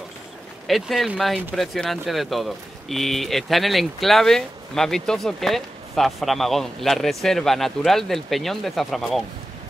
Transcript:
Este es el más impresionante de todos y está en el enclave más vistoso, que es Zaframagón, la reserva natural del Peñón de Zaframagón.